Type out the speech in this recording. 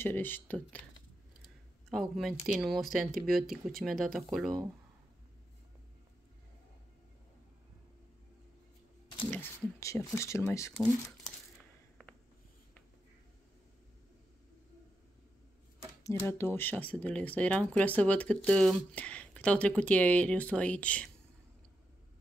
Cere și tot. Augmentinul ăsta e antibioticul ce mi-a dat acolo. Ia să vedem ce a fost cel mai scump. Era 26 de lei ăsta. Eram curioasă să văd cât au trecut ei Aeriusul aici.